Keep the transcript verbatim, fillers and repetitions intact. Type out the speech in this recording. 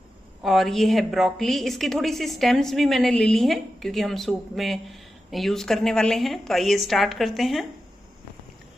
और ये है ब्रोकली। इसकी थोड़ी सी स्टेम्स भी मैंने ले ली हैं क्योंकि हम सूप में यूज़ करने वाले हैं। तो आइए स्टार्ट करते हैं।